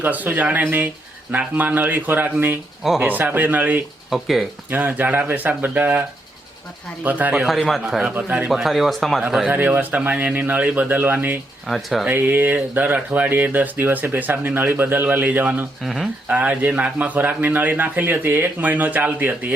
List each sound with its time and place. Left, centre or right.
0.0 s a man's voice: right
4.1 s speech: centre
4.7 s a man's voice: right
7.0 s a man's voice: right
8.4 s speech: centre
9.5 s a man's voice: right
11.6 s speech: centre
12.0 s a man's voice: right
15.8 s speech: centre
16.3 s a man's voice: centre